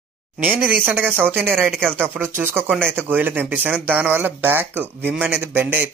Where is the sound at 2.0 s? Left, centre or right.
Right.